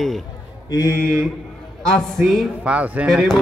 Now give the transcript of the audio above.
E assim fazendo queremos.